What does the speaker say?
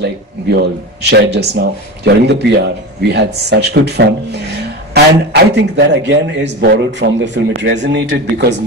Like we all shared just now, during the PR, we had such good fun. And I think that again is borrowed from the film. It resonated because